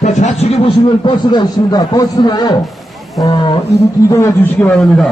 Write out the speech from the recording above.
자, 좌측에 보시면 버스가 있습니다. 버스로 이동해 주시기 바랍니다.